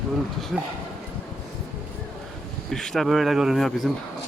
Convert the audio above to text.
Görüntüsü işte böyle görünüyor bizim.